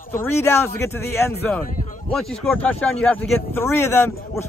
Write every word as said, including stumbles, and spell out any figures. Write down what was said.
Three downs to get to the end zone. Once you score a touchdown, you have to get three of them. We're